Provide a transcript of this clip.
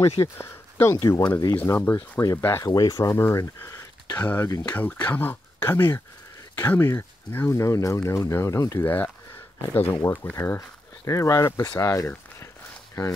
With you, don't do one of these numbers where you back away from her and tug and coax. Come on, come here, come here. No, no, no, no, no, don't do that. That doesn't work with her. Stand right up beside her. Kind